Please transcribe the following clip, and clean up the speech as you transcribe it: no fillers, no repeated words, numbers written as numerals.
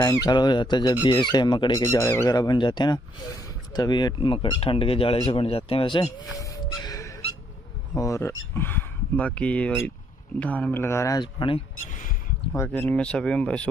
Time चालू हो जाता है जब भी ऐसे मकड़ी के जाले वगैरह बन जाते हैं ना, तभी ये ठंड के जाले से बन जाते हैं वैसे। और बाकी वही धान में लगा रहे हैं आज पानी। बाकी इनमें सभी में।